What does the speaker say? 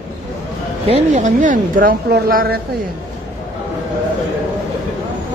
Keni, ya kanyan, ground floor la reta e.